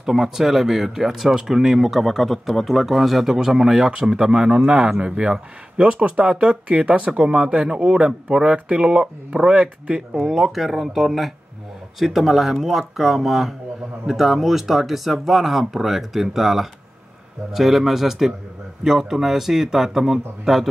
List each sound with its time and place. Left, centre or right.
0.0 s speech: centre; by 10.0 s right
10.1 s speech: centre